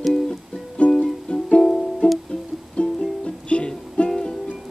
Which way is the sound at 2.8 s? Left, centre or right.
Left.